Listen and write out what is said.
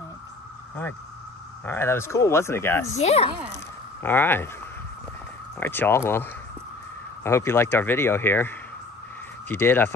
All right. All right, that was cool, wasn't it, guys? Yeah. All right. All right, y'all. Well, I hope you liked our video here. If you did, I